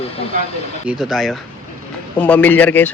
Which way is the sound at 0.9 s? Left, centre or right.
Centre.